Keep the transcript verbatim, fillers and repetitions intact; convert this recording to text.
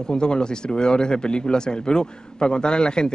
Conjunto con los distribuidores de películas en el Perú. Para contarle a la gente.